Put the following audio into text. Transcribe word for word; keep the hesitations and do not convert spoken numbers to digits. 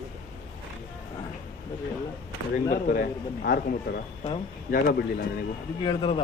ಹೆಂಗ್ ಬರ್ತಾರೆ? ಹಾರ್ಕೊಂಬರ್ತಾರ? ಜಾಗ ಬಿಡಲಿಲ್ಲ ಅಂದ್ರೆ ನೀವು. ಅದಕ್ಕೆ ಹೇಳ್ತಾರದು.